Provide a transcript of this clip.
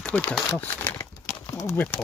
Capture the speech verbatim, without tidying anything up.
Quid that cost. What a rip-off.